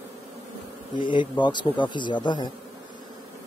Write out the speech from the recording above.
ये एक बॉक्स में काफ़ी ज़्यादा है।